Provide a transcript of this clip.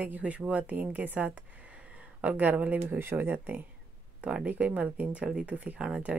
की खुशबू आती है इनके साथ और घर वाले भी खुश हो जाते हैं। ਤੁਹਾਡੀ ਕੋਈ ਮਰਜ਼ੀ ਨਹੀਂ ਚਲਦੀ, ਤੁਸੀਂ ਖਾਣਾ ਚਾਹੋ।